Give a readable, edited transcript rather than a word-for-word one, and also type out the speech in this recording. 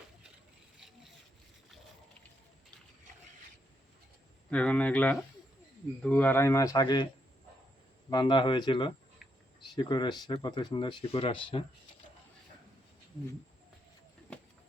এখন এগুলা 2-2.5 মাস আগে বাঁধা হয়েছিল, শিকড় এসছে, কত সুন্দর শিকড় আসছে।